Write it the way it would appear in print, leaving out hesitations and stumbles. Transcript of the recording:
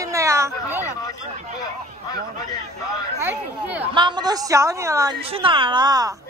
的呀？不用了，还是挺细的。妈妈都想你了，你去哪儿了？